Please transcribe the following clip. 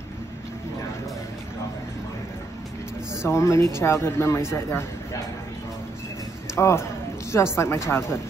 So many childhood memories right there. Oh, just like my childhood.